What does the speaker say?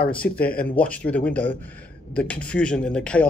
And sit there and watch through the window the confusion and the chaos.